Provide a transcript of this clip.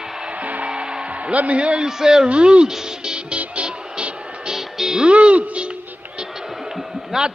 Let me hear you say roots. Roots. Not